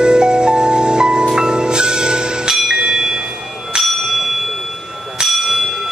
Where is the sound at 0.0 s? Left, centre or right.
Right.